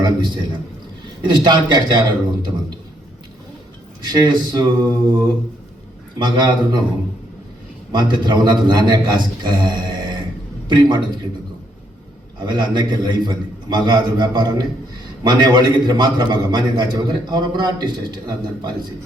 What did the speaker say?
ಮಾಡೋಕೆ ಇಷ್ಟ ಇಲ್ಲ. ಇದು ಸ್ಟಾರ್ ಕ್ಯಾಸ್ಟ್ ಯಾರು ಅಂತ ಬಂತು. ಶ್ರೇಯಸ್ಸು ಮಗ ಆದ್ರೂ ಮಾತಿದ್ರೆ ಅವನಾದ್ರೂ ನಾನೇ ಕಾಸು ಫ್ರೀ ಮಾಡೋದು ಕೇಳಬೇಕು. ಅವೆಲ್ಲ ಅನ್ನಕ್ಕೆ ಲೈಫಲ್ಲಿ. ಮಗ ಆದ್ರೂ ವ್ಯಾಪಾರನೇ, ಮನೆ ಒಳಗಿದ್ರೆ ಮಾತ್ರ ಮಗ, ಮನೆಯಿಂದ ಆಚೆ ಹೋದರೆ ಅವರೊಬ್ಬರು ಆರ್ಟಿಸ್ಟ್ ಅಷ್ಟೇ. ಅದು ನನ್ನ ಪಾಲಿಸಿ.